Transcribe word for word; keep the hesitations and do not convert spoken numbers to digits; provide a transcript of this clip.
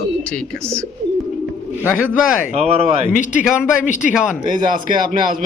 ঠিক আছে। রাশেদ ভাই, আবার ভাই। মিষ্টি খাওয়ান ভাই, মিষ্টি খাওয়ান। এই যে আজকে আপনি আসবেন।